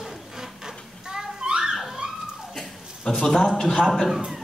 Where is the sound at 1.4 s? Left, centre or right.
Right.